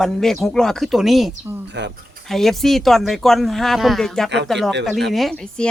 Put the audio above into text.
เลขหกล้อคือตัวนี้ ครับ ให้ FC ตอนไว้ก่อนหาเพิ่นได้จับลอตเตอรี่นี้ ไปเสี่